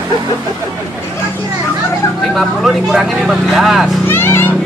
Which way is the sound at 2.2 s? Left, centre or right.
Centre.